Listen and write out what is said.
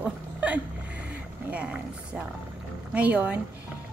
Ayan. So, ngayon,